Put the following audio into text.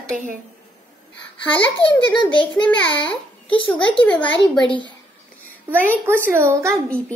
हैं। हालांकि इन दिनों देखने में आया है कि शुगर की बीमारी बढ़ी है, वहीं कुछ लोगों का बीपी।